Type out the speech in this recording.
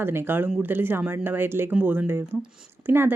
അതിനേക്കാളും കൂടുതൽ ശ്യാമേട്ടന്റെ വയറ്റിലേക്കും പോകുന്നുണ്ടായിരുന്നു. പിന്നെ.